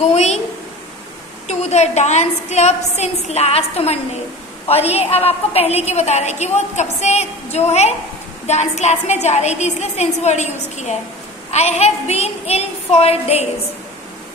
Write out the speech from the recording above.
Going to the dance club since last Monday. और ये अब आपको पहले की बता रहा है कि वो कब से जो है डांस क्लास में जा रही थी, इसलिए since word use किया है। I have been ill for days.